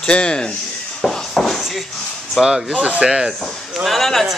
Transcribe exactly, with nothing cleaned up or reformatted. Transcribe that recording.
Ten. Fuck, this is sad. No, no, no.